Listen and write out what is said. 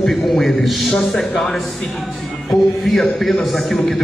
Com eles. Trust that God is speaking to you. Confie apenas naquilo que